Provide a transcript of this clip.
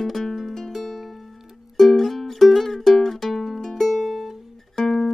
(no speech)